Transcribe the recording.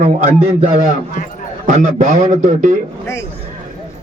అందించాలా అన్న భావనతోటి.